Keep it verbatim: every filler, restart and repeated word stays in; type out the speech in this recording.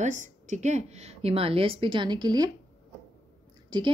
ठीक है, हिमालयस पे जाने के लिए, ठीक है।